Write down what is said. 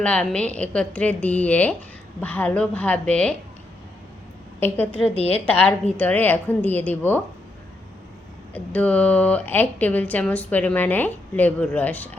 আমি একত্রে দিয়ে ভালোভাবে একত্রে দিয়ে তার ভিতরে এখন দিয়ে দিব 1 টেবিল চামচ পরিমাণে লেবুর রস।